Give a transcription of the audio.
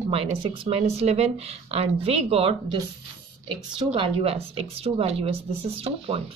Minus 6 minus 11, and we got this x2 value as this is 2.5.